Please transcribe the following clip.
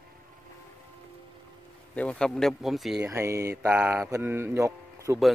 เดี๋ยวครับ เดี๋ยวผมสิให้ตาเพิ่นยกสู่เบิ่ง